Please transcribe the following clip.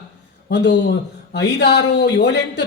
ಒಂದು 5, 6, 7, 8.